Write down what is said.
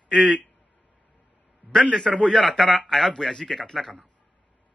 Et Ben le Cerveau yɛrɛ taara, a y'a voyage kɛ ka tila ka na.